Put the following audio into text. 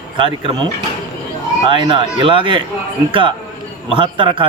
కార్యక్రమం. ఆయన ఇలాగే ఇంకా మహత్తర.